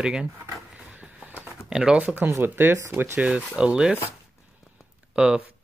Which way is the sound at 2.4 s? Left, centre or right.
Right.